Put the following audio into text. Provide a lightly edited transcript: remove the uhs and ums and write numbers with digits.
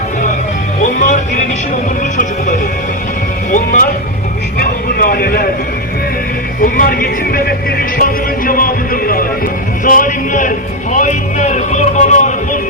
Onlar direnişin onurlu çocukları. Onlar müjde dolu laleler. Onlar yetim bebeklerin şadının cevabıdırlar. Zalimler, hainler, zorbalar,